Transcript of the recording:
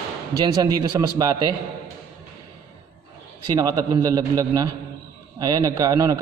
Gensan dito sa Masbate. Kasi nakatatlong lalaglag na. Ayan, nagka.